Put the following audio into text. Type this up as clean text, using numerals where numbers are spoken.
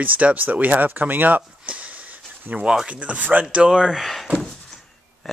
Steps that we have coming up. You walk into the front door.